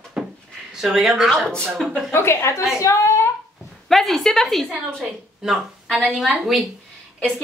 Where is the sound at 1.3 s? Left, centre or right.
Centre.